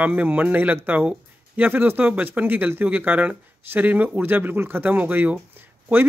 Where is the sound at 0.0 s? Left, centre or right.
Centre.